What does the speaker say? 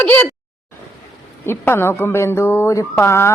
ഇപ്പൊ നോക്കുമ്പോ എന്തോ ഒരു.